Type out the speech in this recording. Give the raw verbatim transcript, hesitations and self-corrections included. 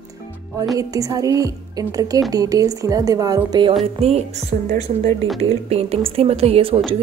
और ये इतनी सारी इंट्रिकेट डिटेल्स थी ना दीवारों पे और इतनी सुंदर सुंदर डिटेल्ड पेंटिंग्स थी। मैं तो ये सोच रही थी।